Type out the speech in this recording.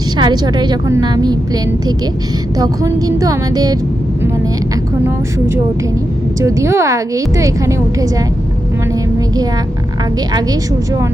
6:30টায় যখন নামি প্লেন থেকে, তখন কিন্তু আমাদের মানে এখনও সূর্য ওঠেনি, যদিও আগেই তো এখানে উঠে যায়, মানে মেঘে আগেই সূর্য।